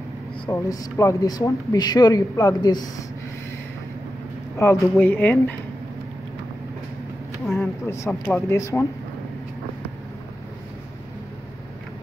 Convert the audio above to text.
So let's plug this one. Be sure you plug this all the way in. And let's unplug this one.